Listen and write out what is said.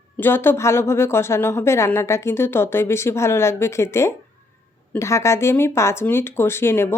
যত ভালোভাবে কষানো হবে রান্নাটা কিন্তু ততই বেশি ভালো লাগবে খেতে। ঢাকা দিয়ে আমি 5 মিনিট কষিয়ে নেব।